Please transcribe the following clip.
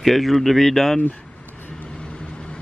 Scheduled to be done.